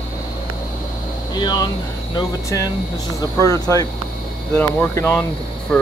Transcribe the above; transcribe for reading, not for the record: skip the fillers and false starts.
Eonon Nova 10. This is the prototype that I'm working on for